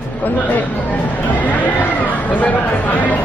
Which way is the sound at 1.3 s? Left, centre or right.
Left.